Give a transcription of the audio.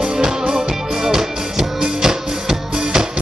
No, no.